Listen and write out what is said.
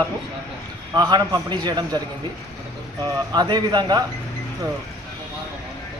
ఆహారం పంపిణీ చేయడం జరిగింది. అదేవిధంగా.